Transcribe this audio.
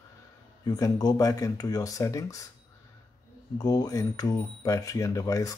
You can go back into your settings, go into battery and device.